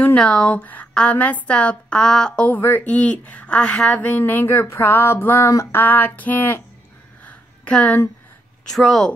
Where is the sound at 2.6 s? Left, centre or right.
Left.